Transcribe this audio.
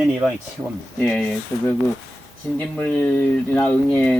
예방이 최고입니다. 예, 예. 그래서 그 진딧물이나 응애.